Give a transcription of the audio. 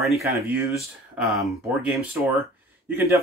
Any kind of used board game store. You can definitely